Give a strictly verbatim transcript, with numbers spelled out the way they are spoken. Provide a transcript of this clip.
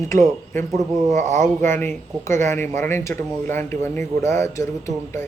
ఇంట్లో పెంపుడు ఆవు కానీ కుక్క కానీ మరణించటము ఇలాంటివన్నీ కూడా జరుగుతూ ఉంటాయి.